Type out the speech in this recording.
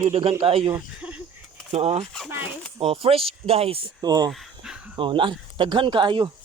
Daghan kaayo. No. Nice. Oh, fresh guys. Oh. Oh, na daghan kaayo.